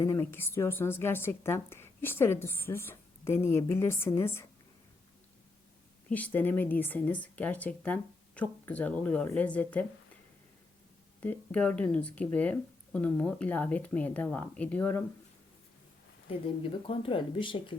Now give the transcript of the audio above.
Denemek istiyorsanız gerçekten hiç tereddütsüz deneyebilirsiniz. Hiç denemediyseniz gerçekten çok güzel oluyor lezzeti. Gördüğünüz gibi unumu ilave etmeye devam ediyorum. Dediğim gibi kontrollü bir şekilde.